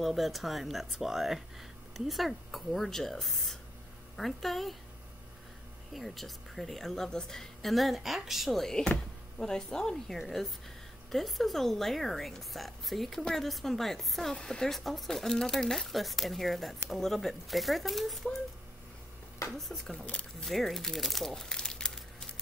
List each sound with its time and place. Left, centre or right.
0.0 s speech: centre
5.9 s speech: centre
19.5 s speech: centre
20.1 s speech: centre
20.4 s speech: centre